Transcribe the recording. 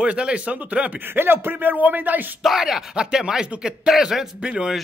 Da eleição do Trump. Ele é o primeiro homem da história, até mais do que 300 bilhões.